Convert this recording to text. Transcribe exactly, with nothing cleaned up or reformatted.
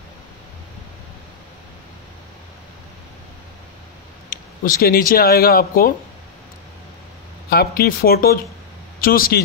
उसके नीचे आएगा आपको आपकी फ़ोटो चूज़ कीजिए।